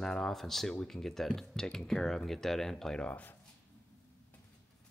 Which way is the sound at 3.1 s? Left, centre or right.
Left.